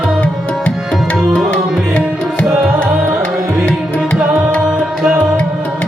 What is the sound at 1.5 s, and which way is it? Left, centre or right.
Music, centre.